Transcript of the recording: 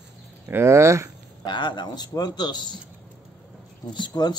É. Ah, dá uns quantos.